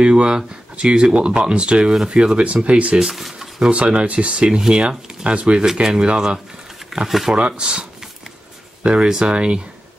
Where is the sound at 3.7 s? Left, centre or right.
Right; by 7.3 s centre.